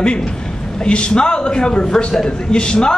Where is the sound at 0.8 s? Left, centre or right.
Left.